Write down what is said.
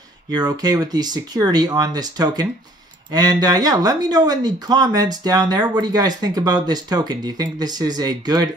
You're okay with the security on this token. And yeah, let me know in the comments down there, what do you guys think about this token? Do you think this is a good